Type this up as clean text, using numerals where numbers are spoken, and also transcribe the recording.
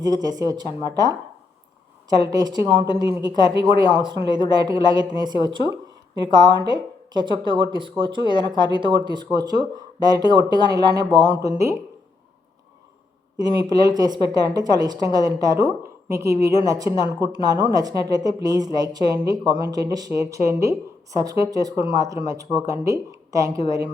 ఈజీగా చేసేయచ్చు అనమాట. చాలా టేస్టీగా ఉంటుంది. దీనికి కర్రీ కూడా ఏం అవసరం లేదు, డైరెక్ట్గా ఇలాగే తినేసేయచ్చు. మీరు కావాలంటే కెచప్తో కూడా తీసుకోవచ్చు, ఏదైనా కర్రీతో కూడా తీసుకోవచ్చు. డైరెక్ట్గా ఒట్టిగానే ఇలానే బాగుంటుంది. ఇది మీ పిల్లలు చేసి పెట్టారంటే చాలా ఇష్టంగా తింటారు. మీకు ఈ వీడియో నచ్చింది అనుకుంటున్నాను. నచ్చినట్లయితే ప్లీజ్ లైక్ చేయండి, కామెంట్ చేయండి, షేర్ చేయండి. సబ్స్క్రైబ్ చేసుకోవడం మాత్రం మర్చిపోకండి. Thank you very much.